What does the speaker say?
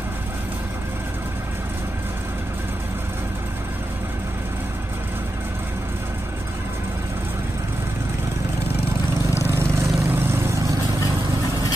(no speech)